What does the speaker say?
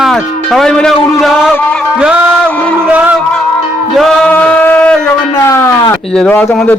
সবাই মিলে উলু দাও, জয় উলু দাও, জয় জগন্নাথ। এই যে রথ আমাদের।